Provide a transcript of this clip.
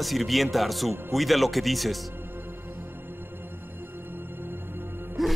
Sirvienta, Arzu. Cuida lo que dices.